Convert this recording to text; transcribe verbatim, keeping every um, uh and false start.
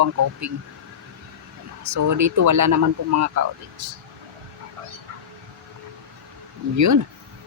Coping. So dito wala naman po mga cottage. Yun.